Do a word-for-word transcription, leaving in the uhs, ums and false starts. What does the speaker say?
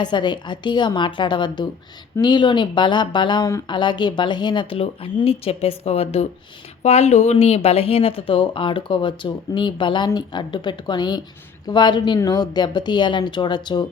సరే అతిగా మాట్లాడవద్దు. నీలోని బల బలం అలాగే బలహీనతలు అన్నీ చెప్పేసుకోవద్దు. వాళ్ళు నీ బలహీనతతో ఆడుకోవచ్చు. నీ బలాన్ని అడ్డు పెట్టుకొని వారు నిన్ను దెబ్బతీయాలని చూడొచ్చు.